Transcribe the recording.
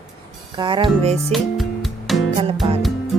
కారం వేసి కలపాలి.